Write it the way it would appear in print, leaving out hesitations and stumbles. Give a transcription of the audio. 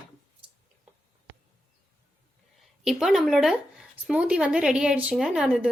இப்போ நம்மளோட ஸ்மூத்தி வந்து ரெடி ஆயிடுச்சுங்க. நான் இது